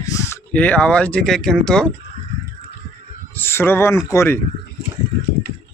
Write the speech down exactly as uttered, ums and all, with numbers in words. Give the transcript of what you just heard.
এই আওয়াজটিকে কিন্তু শ্রবণ করি।